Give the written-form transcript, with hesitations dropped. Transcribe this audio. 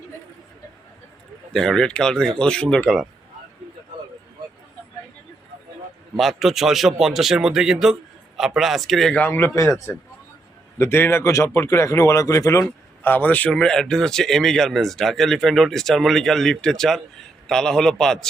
দেখেন রেড কালারটা দেখেন কত সুন্দর কালার। মাত্র 650-এর মধ্যে কিন্তু আপনারা আজকের এই গাউনগুলো পেয়ে যাচ্ছেন। তো দেরি না করে ঝটপট করে এখনই অর্ডার করে ফেলুন। আর আমাদের শোরুমের অ্যাড্রেস হচ্ছে এমি garments, Dhaka elephant road, star Mallika, লিফটের 4, তালা হলো 5।